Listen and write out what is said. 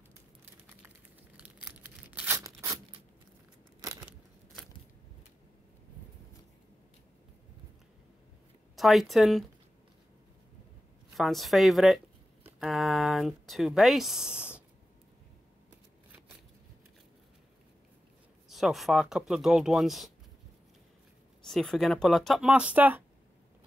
Titan, fans favorite, and two base. So far, a couple of gold ones. See if we're going to pull a Top Master.